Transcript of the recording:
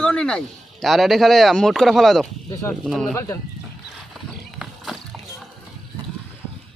নাই। আর এটা খালি মোট করে ফেলা দাও।